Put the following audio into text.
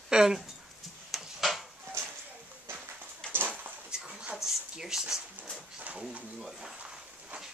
And It's cool how this gear system works. Oh, really?